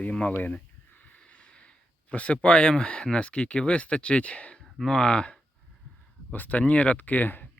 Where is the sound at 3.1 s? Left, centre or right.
Centre.